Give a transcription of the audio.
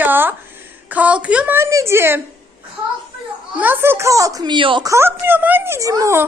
Ya. Kalkıyor mu anneciğim? Kalkmıyor. Nasıl kalkmıyor? Kalkmıyor mu anneciğim o?